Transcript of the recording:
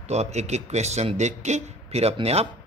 तो आप एक एक क्वेश्चन देख के फिर अपने आप।